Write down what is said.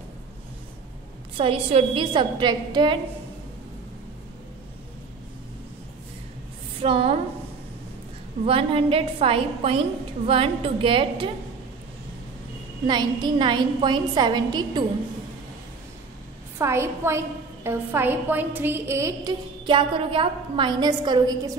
Sorry, should be subtracted from 105.1 to get 99.72. 5.38 क्या करोगे आप, माइनस करोगे किसमें?